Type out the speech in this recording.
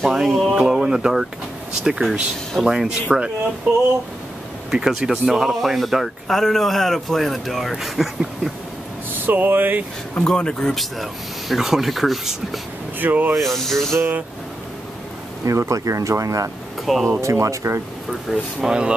Applying glow-in-the-dark stickers to Lane's fret because he doesn't know how to play in the dark. I don't know how to play in the dark. Soy. I'm going to groups though. You're going to groups. Joy under the... You look like you're enjoying that a little too much, Greg. For Christmas. I love